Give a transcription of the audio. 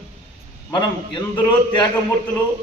మనం ఎందరో త్యాగమూర్తులు.